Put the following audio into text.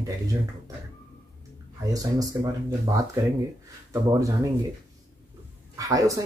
Intelligent होता है। Hyoscyamus के बारे में जब बात करेंगे तब और जानेंगे।